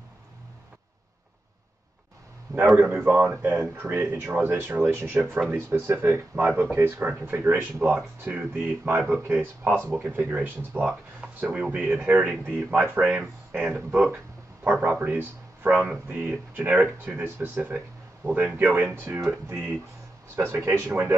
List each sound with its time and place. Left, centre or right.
2.6 s a man's voice: centre
2.9 s speech: right
15.7 s speech: centre
19.0 s speech: right
20.3 s speech: right